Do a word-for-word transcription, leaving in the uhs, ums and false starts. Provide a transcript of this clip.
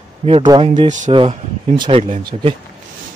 We are drawing these uh, inside lines, okay.